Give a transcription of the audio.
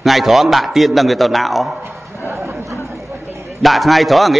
ថ្ងៃត្រង់ដាក់ទៀត ដឹងវាទៅណាអស់ ដាក់ថ្ងៃត្រង់។